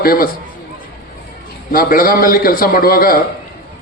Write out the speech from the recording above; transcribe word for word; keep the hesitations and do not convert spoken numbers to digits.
Famous. ನಾ ಬೆಳಗಾವಿಯಲ್ಲಿ ಕೆಲಸ ಮಾಡುವಾಗ.